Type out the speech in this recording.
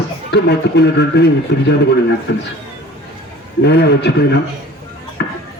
మొత్తుకున్నటువంటిది పీర్జాదిగూడ నాకు తెలుసు. నేనే వచ్చిపోయినా.